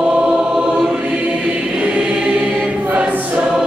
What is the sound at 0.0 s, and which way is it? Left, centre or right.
Choir, centre.